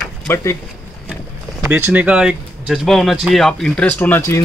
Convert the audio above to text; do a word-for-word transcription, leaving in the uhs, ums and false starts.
But एक बेचने का एक जज्बा होना चाहिए, आप इंटरेस्ट होना चाहिए।